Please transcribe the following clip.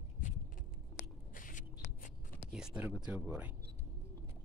Yes, dara gutyo guray.